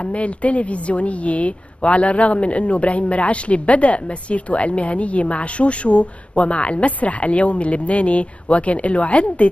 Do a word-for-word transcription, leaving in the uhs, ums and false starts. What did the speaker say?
أعمال تلفزيونية. وعلى الرغم من أنه إبراهيم مرعشلي بدأ مسيرته المهنية مع شوشو ومع المسرح اليومي اللبناني، وكان له عدة.